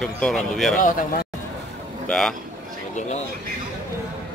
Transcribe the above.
Que un toro anduviera. ¿Verdad?